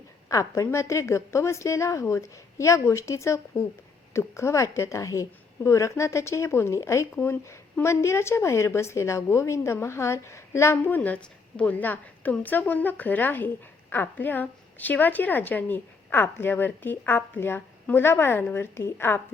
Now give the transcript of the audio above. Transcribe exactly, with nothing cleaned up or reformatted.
आपण मात्र गप्प बसलेला आहोत. या गोष्टीचं खूप दुःख वाटत आहे. गोरखनाथाचे हे बोलणे ऐकून मंदिराच्या बाहेर बसलेला गोविंद महार लांबूनच बोलला, तुमचं बोलणं खरं आहे. आपल्या शिवाजी राजांनी आपल्यावरती, आपल्या मुलाबाळांवरती, आप.